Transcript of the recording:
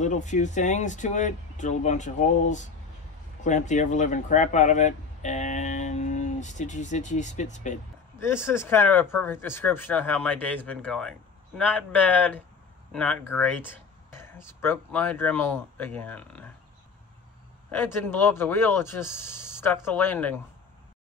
Little few things to it, drill a bunch of holes, clamp the ever-living crap out of it, and stitchy, stitchy, spit, spit. This is kind of a perfect description of how my day's been going. Not bad, not great. It's broke my Dremel again. It didn't blow up the wheel, it just stuck the landing.